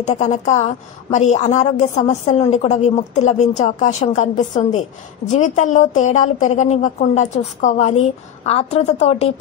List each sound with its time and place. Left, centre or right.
0.0 s a woman's voice: left